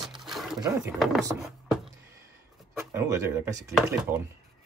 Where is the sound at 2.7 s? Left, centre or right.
Centre.